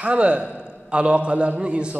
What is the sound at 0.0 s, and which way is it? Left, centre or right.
A man's voice, right.